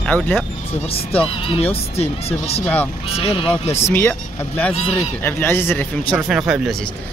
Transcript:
عاود لها. 06 68 07 90 34. السمية؟ عبد العزيز الريفي. عبد العزيز الريفي، متشرفين أخويا عبد العزيز.